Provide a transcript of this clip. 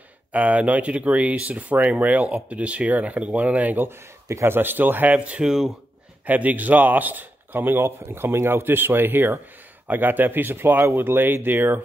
90 degrees to the frame rail up to this here. I'm not going to go on an angle because I still have to have the exhaust coming up and coming out this way here. I got that piece of plywood laid there.